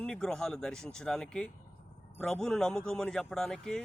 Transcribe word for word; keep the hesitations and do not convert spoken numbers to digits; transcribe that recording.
అన్ని గృహాలు దర్శించడానికి, ప్రభువును నమ్ముకోమని చెప్పడానికి.